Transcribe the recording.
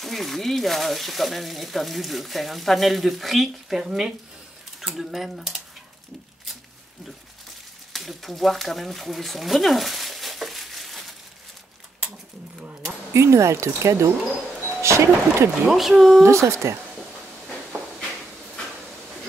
Oui, j'ai quand même une étendue, enfin un panel de prix qui permet tout de même de pouvoir quand même trouver son bonheur. Voilà. Une halte cadeau chez le coutelier de Sauveterre.